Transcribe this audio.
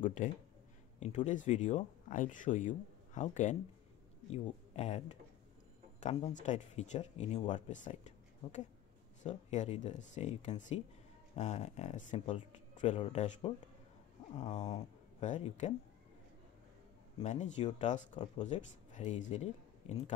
Good day. In today's video, I'll show you how can you add Kanban style feature in your WordPress site. Okay, so here you can see a simple Trello dashboard where you can manage your task or projects very easily in.